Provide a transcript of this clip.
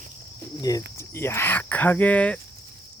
이제 약하게.